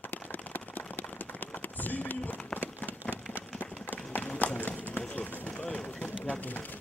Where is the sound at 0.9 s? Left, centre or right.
Left.